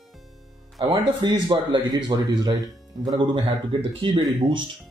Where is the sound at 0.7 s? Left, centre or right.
Centre.